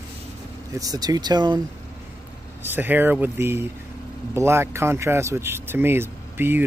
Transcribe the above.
It's the two-tone Sahara with the black contrast, which to me is beautiful.